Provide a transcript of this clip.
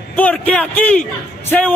Porque aquí se